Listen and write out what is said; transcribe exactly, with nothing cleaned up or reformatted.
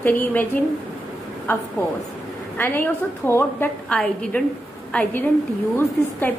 Can you imagine? Of course. And I also thought that I didn't I didn't use this type.